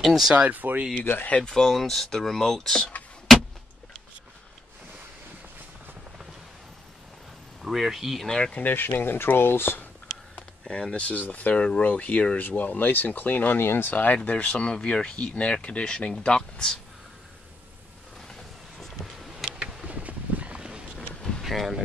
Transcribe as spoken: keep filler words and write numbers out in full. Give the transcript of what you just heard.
Inside for you, you got headphones, the remotes, rear heat and air conditioning controls, and this is the third row here as well. Nice and clean on the inside. There's some of your heat and air conditioning ducts. And